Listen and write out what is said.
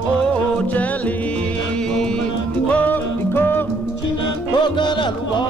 Oh, jelly, coconut water.